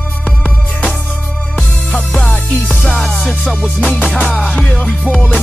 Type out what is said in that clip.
I ride east side since I was knee high. We ballin'.